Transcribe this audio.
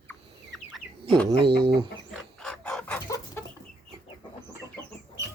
Morning.